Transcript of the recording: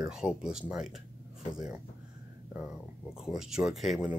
Hopeless night for them. Of course, joy came in the